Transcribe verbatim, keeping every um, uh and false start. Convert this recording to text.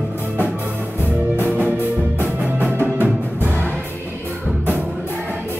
(no speech)